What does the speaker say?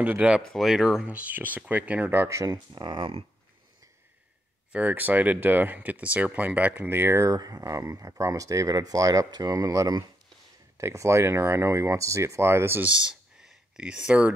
Into depth later. This is just a quick introduction. Very excited to get this airplane back in the air. I promised David I'd fly it up to him and let him take a flight in her. I know he wants to see it fly. This is the third